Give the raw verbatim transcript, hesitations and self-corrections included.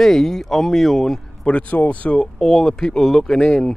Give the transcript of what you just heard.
Me on my own, but it's also all the people looking in.